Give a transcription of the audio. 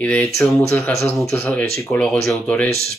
Y de hecho, en muchos casos, muchos psicólogos y autores